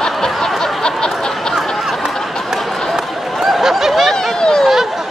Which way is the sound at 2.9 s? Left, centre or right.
Centre.